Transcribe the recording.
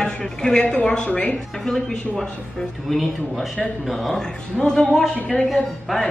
Okay, we have to wash it, right? I feel like we should wash it first. Do we need to wash it? No. No, don't wash it. Can I get bite?